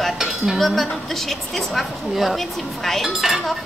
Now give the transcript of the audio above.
Nur man unterschätzt das einfach und gerade wenn sie im Freien sind,